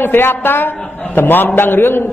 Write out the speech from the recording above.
ស្រាប់តាតម្រាំដឹងរឿង។